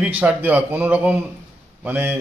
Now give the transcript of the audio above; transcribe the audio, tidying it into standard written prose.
সার দেওয়া, কোনো রকম মানে।